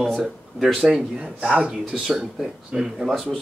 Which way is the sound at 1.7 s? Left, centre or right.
Centre.